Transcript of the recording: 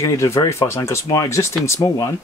I need to verify something because my existing small one